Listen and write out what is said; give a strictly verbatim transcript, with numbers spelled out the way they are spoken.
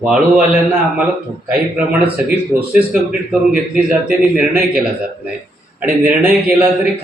वाळूवाल्यांना आम्हाला काही प्रमाणात सगळी प्रोसेस कंप्लीट करून घेतली जाते आणि निर्णय केला जात नाही आणि निर्णय केला तरी.